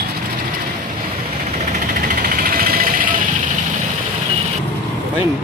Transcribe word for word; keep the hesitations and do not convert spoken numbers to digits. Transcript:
Ayun.